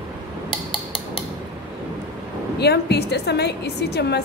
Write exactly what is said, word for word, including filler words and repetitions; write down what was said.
ये हम पीसते समय इसी चम्मच।